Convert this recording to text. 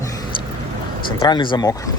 Центральний замок.